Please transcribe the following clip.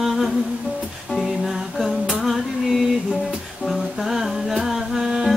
Pinakamadilim mga tala.